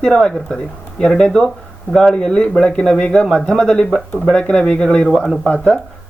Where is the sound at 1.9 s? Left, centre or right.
Left.